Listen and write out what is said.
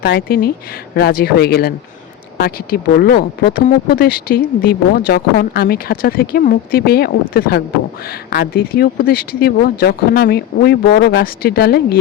তাই তিনি রাজি হয়ে গেলেন। পাখিটি বলল, প্রথম উপদেশটি দিব যখন আমি খাঁচা থেকে মুক্তি পেয়ে উঠতে থাকব, আর দ্বিতীয় উপদেশটি দিব যখন আমি ওই বড় গাছটির ডালে গিয়ে।